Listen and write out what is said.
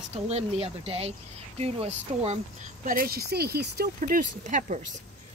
A limb the other day due to a storm, but as you see, he's still producing peppers.